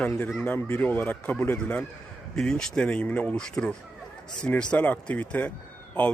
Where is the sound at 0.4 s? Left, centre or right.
Left.